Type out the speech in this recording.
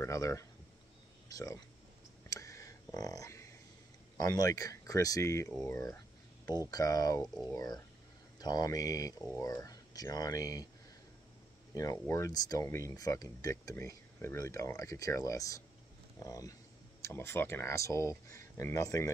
Another. So, unlike Chrissy or Bullcow or Tommy or Johnny, you know, words don't mean fucking dick to me. They really don't. I could care less. I'm a fucking asshole, and nothing that